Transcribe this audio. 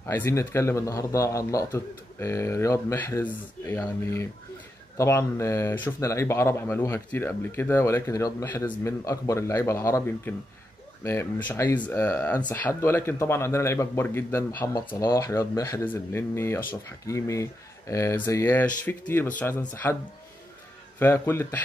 عايزين نتكلم النهارده عن لقطة رياض محرز. يعني طبعا شفنا لعيبة عرب عملوها كتير قبل كده، ولكن رياض محرز من أكبر اللعيبة العرب. يمكن مش عايز انسى حد، ولكن طبعا عندنا لعيبة كبار جدا: محمد صلاح، رياض محرز، النني، أشرف حكيمي، زياش، في كتير بس مش عايز انسى حد. فكل التحية.